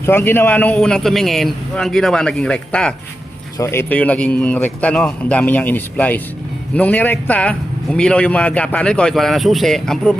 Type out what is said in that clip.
So ang ginawa nung unang tumingin, ang ginawa naging rekta. So ito yung naging rekta, no? Ang dami niyang in-splice. Nung nirekta, umilaw yung mga panel ko, wala na susi. Ang problema,